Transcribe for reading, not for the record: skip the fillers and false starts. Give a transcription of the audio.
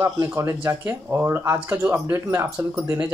अपने कॉलेज जाके। और आज का जो अपडेट मैं आप सभी को देने